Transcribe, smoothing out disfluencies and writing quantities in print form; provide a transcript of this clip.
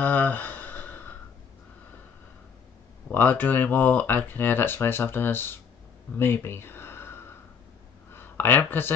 Will I do any more Akaneia Let's Plays after this? Maybe. I am considering.